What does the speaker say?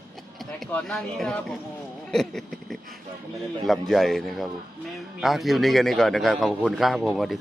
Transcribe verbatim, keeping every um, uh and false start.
แต่ก่อนหน้านี้นะครับผมโอ้โห ลำไยนะครับผม อ่ะคลิปนี้กันนี้ก่อนนะครับ ขอบคุณครับผมสวัสดี